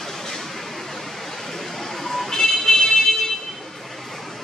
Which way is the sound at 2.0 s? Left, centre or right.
Centre.